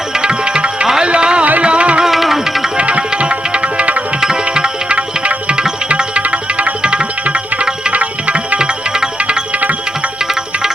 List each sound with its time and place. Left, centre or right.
0.1 s music: right
2.0 s music: centre
2.7 s music: right
4.2 s music: right
4.9 s music: right
6.8 s music: right
7.3 s music: right
7.9 s music: right
8.5 s music: right